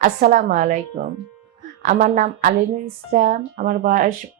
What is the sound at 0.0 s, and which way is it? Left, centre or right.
A woman's voice, right.